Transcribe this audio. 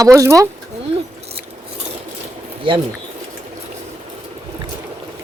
বসবো। ইয়ামি।